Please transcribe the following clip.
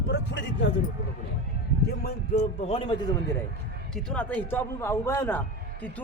परत पुढे तिथं अजून पुढे पुढे ते मग भवानी मातेचं मंदिर आहे. तिथून आता इथं आपण उभा आहे ना तिथून.